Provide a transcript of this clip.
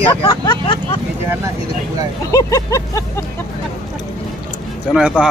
आ गया। ये जो है ना, ये देखो पूरा है। चलो, एता।